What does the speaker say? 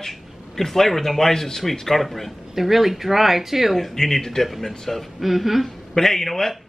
Good flavor, then why is it sweet? It's garlic bread. They're really dry too. Yeah, you need to dip them in stuff. But hey, you know what?